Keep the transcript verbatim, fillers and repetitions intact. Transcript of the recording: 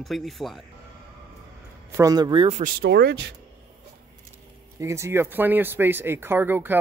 Completely flat. From the rear for storage, you can see you have plenty of space, a cargo cup.